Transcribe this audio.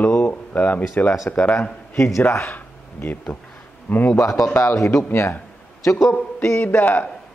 Dalam istilah sekarang hijrah gitu. Mengubah total hidupnya. Cukup tidak?